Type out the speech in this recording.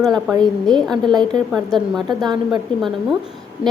అలా పడింది అంటే లైట్ లైట్ పడుతుంది అనమాట. దాన్ని బట్టి మనము.